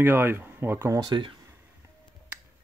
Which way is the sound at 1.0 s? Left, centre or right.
Right.